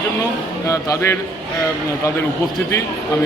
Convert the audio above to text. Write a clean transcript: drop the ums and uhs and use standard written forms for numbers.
জন্য তাদের উপস্থিতি আমি।